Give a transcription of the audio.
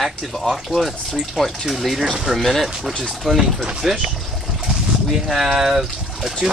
ActiveAqua. It's 3.2 liters per minute, which is plenty for the fish. We have a 2.